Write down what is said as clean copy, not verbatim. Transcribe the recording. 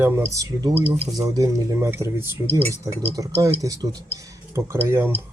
Прямо над слюдою, за 1 мм від слюди, ось так доторкаєтесь тут по краям.